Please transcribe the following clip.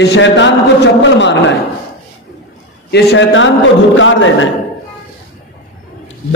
ये शैतान को चप्पल मारना है, ये शैतान को धुतकार देना है।